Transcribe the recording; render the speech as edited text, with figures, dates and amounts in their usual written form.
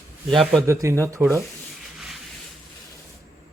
या पद्धतीनं थोडं.